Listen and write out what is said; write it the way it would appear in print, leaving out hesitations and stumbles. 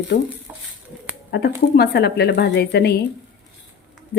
तो आता खूप मसाला आपल्याला भाजायचा नाही आहे.